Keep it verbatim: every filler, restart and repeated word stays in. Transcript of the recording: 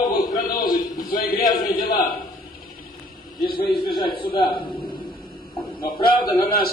Был продолжить свои грязные дела, лишь бы избежать суда. Но правда на нашей.